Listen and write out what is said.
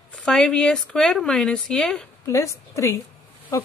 5a square minus a plus 3.